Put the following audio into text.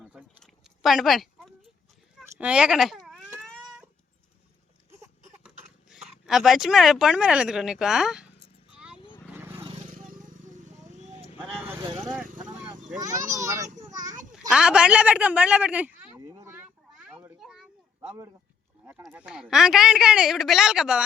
పండి పండి. ఎక్కడ ఆ పచ్చిమిర పండు మిరలు ఎందుకు నీకు? బండిలో పెట్టుకోండి, బండిలో పెట్టుకోండి. కాయండి కాయండి. ఇప్పుడు బిలాల్ బావా.